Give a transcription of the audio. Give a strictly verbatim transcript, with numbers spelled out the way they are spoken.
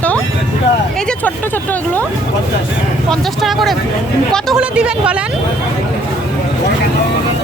তো এই যে ছোট্ট ছোট্ট এগুলো পঞ্চাশ টাকা করে। কত হলে দিবেন বলেন?